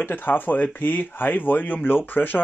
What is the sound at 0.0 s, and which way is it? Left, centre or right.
Speech, left.